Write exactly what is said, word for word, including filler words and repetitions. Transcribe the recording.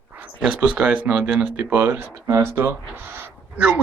Я спускаюсь на одинадцятий поверх з п'ятнадцятого.